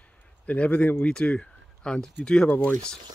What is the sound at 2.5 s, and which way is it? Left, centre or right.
Speech, left.